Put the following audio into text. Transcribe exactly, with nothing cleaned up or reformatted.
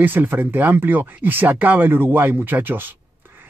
El Frente Amplio y se acaba el Uruguay, muchachos.